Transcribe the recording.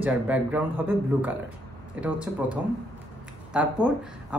যার ব্যাকগ্রাউন্ড হবে blue colour. এটা হচ্ছে প্রথম। তারপর।